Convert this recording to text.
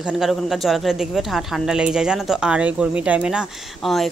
এখানকার ওখানকার জল খেলে দেখবে ঠান্ডা লেগে যায়, জানো তো। আর এই গরমি টাইমে না।